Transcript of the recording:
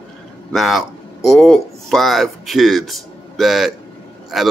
Now, all five kids that out